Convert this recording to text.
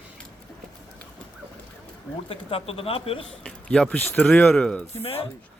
Uğur Taki Tattoo'da ne yapıyoruz? Yapıştırıyoruz. Kime?